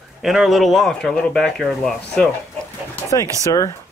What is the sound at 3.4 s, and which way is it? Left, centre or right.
Speech, left.